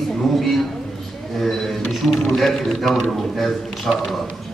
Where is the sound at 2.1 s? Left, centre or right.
Centre.